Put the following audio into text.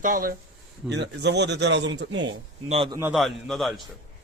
І заводите разом, ну, на дальше.